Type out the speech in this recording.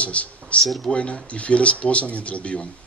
Ser buena y fiel esposa mientras vivan.